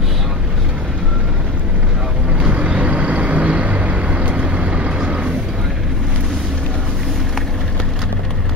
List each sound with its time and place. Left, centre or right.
2.5 s vehicle: right